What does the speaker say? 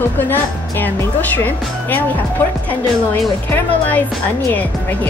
Coconut and mango shrimp, and we have pork tenderloin with caramelized onion right here.